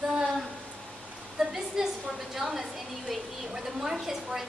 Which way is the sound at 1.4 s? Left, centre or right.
Centre.